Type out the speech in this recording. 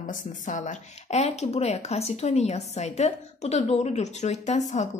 Sağlar. Eğer ki buraya kalsitonin yazsaydı bu da doğrudur. Tiroidden salgılanıyor.